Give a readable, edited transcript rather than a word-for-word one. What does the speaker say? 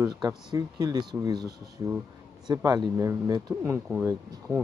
K ap sikile sou rezo sosyo, se pa li menm, men tout moun konvenki.